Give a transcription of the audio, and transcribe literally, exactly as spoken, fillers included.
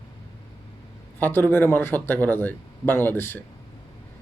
পাথর মেরে মানুষ হত্যা করা যায় বাংলাদেশে।